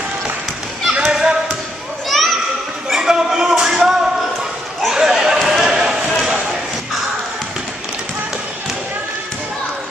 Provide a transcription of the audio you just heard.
Rebound, blue, rebound!